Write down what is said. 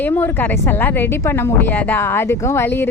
மோர் கரைசல்லாம் ready பண்ண முடியாதா? அதுக்கும் வழி.